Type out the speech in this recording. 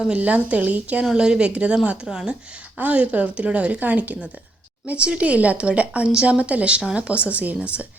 ഇല്ലാന്ന് തെളിയിക്കാനുള്ള ഒരു വ്യഗ്രത മാത്രമാണ് ആ ഒരു പ്രവൃത്തിയിലൂടെ അവർ കാണിക്കുന്നത്. മെച്യൂരിറ്റി ഇല്ലാത്തവരുടെ അഞ്ചാമത്തെ ലക്ഷണമാണ് പൊസസീവ്നെസ്.